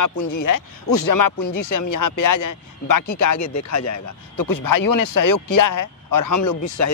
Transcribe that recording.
पूंजी है, उस जमा पूंजी से हम यहाँ पे आ जाएं, बाकी का आगे देखा जाएगा। तो कुछ भाइयों ने सहयोग किया है और हम लोग भी सहयोग।